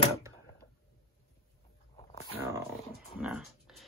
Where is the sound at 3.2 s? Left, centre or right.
Centre.